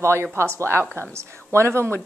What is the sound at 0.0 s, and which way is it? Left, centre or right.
A woman's voice, right.